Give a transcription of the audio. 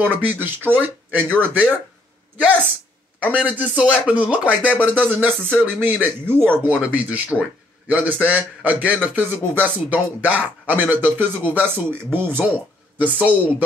Going to be destroyed and you're there? Yes. I mean, it just so happened to look like that, but it doesn't necessarily mean that you are going to be destroyed. You understand? Again, the physical vessel don't die. I mean, the physical vessel moves on. The soul